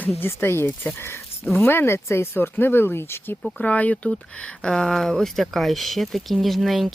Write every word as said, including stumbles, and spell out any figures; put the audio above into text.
Дістається. В мене цей сорт невеличкий по краю тут. Ось така ще такий ніжненький.